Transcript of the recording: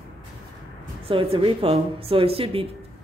So it's a repo. So it should be.